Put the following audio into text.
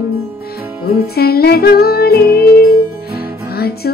ఓ చల్లగాలి.